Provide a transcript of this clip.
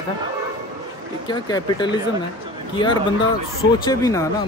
ये क्या कैपिटलिज्म है कि यार बंदा सोचे भी ना।